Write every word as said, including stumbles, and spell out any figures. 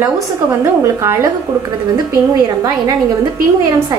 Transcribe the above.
ப்ளவுஸுக்கு வந்து உங்களுக்கு அழகு கொடுக்குறது வந்து பின் உயரம் தான். ஏன்னா நீங்கள் வந்து பின் உயரம்.